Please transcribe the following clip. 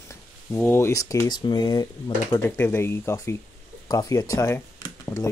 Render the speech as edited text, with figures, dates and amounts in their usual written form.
वो इस केस में मतलब प्रोटेक्टिव रहेगी, काफ़ी काफ़ी अच्छा है। मतलब।